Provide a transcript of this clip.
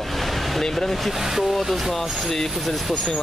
Lembrando que todos os nossos veículos eles possuem